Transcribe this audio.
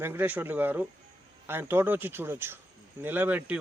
వెంకటేశ్వర్లు గారు ఆయన తోట వచ్చి చూడొచ్చు, నిలబెట్టి.